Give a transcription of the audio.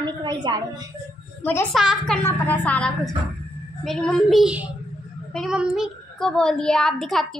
करवाई जा रहे हैं। मुझे साफ करना पड़ा सारा कुछ। मेरी मम्मी को बोल दिया, आप दिखाती।